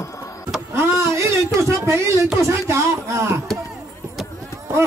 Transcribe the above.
Ib leeg tuaj sab pem, ib leeg tuaj sab nrad.